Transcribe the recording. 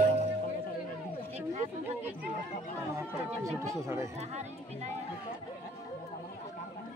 ᱴᱩᱥᱩ ᱴᱩᱥᱩ ᱥᱟᱰᱮ᱾